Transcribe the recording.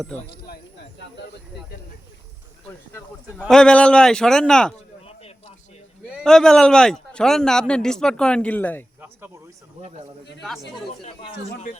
ওই বেলাল ভাই সরেন না, ওই বেলাল ভাই সরেন না, আপনি ডিসপার্ট করেন কিল্লায়।